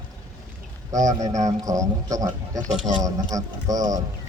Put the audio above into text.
ก็ในนามของจังหวัดยโสธรนะครับ ก็